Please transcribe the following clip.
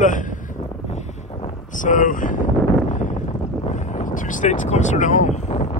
So, 2 states closer to home.